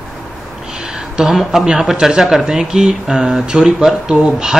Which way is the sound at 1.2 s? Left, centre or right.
Centre.